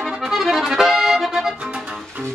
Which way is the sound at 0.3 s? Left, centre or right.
Centre.